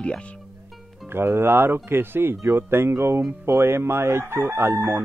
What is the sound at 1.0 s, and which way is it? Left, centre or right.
Speech, right.